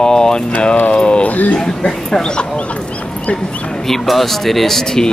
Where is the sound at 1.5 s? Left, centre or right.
Centre.